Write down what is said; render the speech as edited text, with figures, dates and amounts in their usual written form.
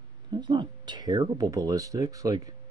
That's not terrible ballistics. Like,